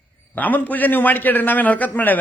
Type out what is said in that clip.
ರಾಮನ್ ಪೂಜೆ ನೀವು ಮಾಡ್ಕೇಳ್ರಿ, ನಾವೇನು ಹರ್ಕತ್ ಮಾಡೇವೆ?